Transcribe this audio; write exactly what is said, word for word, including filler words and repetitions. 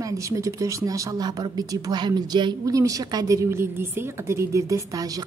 معليش ما جبتوش، ان شاء الله بربي تجيبوه عام الجاي. واللي ماشي قادر يولي lycée يقدر يدير des stages.